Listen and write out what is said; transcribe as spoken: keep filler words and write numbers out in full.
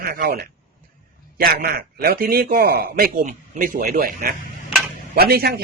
ห้าเข้าเนี่ย ยากมาก แล้วทีนี้ก็ไม่กลมไม่สวยด้วยนะ วันนี้ช่าง